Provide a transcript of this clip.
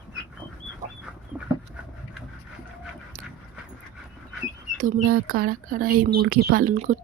তোমরা কারা কারা এই মুরগি পালন করতে?